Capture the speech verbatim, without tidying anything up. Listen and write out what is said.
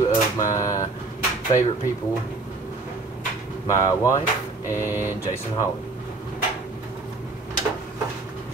Of my favorite people, my wife and Jason Holly.